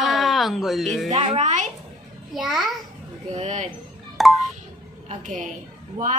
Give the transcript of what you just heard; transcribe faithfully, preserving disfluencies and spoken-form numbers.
Ah, ang galing. Is that right? Yeah. Good. Okay. What?